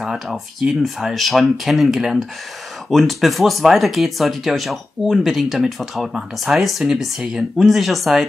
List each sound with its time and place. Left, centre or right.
0.0 s speech: centre